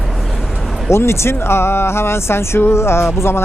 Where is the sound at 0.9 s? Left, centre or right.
Left.